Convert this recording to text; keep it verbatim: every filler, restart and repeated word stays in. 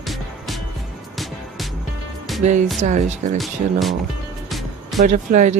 Very stylish collection of butterfly.